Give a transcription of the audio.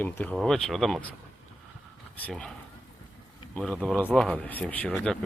Всім тихого вечора, да, Максим? Всім миру, добра, злагоди, всім щиро дякую.